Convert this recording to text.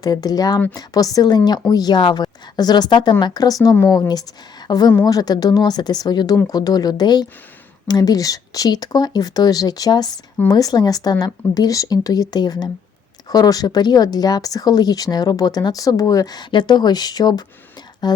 Для посилення уяви, зростатиме красномовність. Ви можете доносити свою думку до людей більш чітко і в той же час мислення стане більш інтуїтивним. Хороший період для психологічної роботи над собою, для того, щоб